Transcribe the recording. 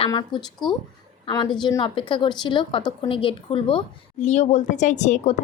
আমার পুচকু আমাদের জন্য অপেক্ষা করছিল কতক্ষণে গেট খুলবো। লিও বলতে চাইছে কোথায়।